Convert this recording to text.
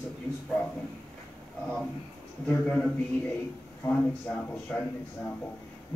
Abuse problem. They're going to be a prime example, shining example.